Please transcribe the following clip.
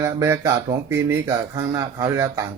บรรยากาศของปีนี้กับข้างหน้าคราวที่แล้วต่าง